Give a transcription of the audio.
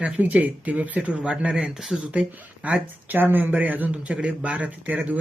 Traffic जे आहे ते वेबसाईटवर वाढणार आहे आणि तसंच होतंय. आज 4 नोव्हेंबर आहे, अजून तुमच्याकडे 12 ते 13 दिवस.